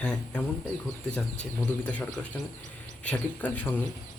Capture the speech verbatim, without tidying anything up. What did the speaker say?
হ্যাঁ, এমনটাই ঘটতে যাচ্ছে মধুমিতা সরকারের সঙ্গে, শাকিব খান সঙ্গে।